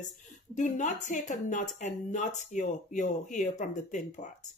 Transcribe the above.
Do not take a knot and knot your hair from the thin part.